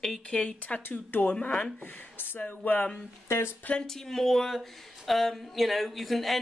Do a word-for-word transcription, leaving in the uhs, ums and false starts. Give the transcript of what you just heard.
aka Tattooed Doorman. So um, there's plenty more, um, you know, you can end.